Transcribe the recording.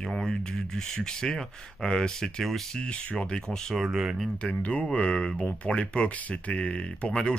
Ont eu du succès. C'était aussi sur des consoles Nintendo. Bon, pour l'époque, c'était pour Mado.